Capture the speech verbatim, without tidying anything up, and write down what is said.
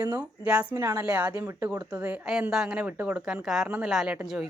Jasmine ആണല്ലേ ആദ്യം വിട്ടുകൊടുത്തത്, എന്താ അങ്ങനെ വിട്ടുകൊടുക്കാൻ കാരണം എന്ന് ലാലേട്ടൻ ചോദിക്കും.